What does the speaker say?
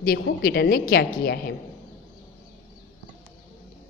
देखो किटन ने क्या किया है।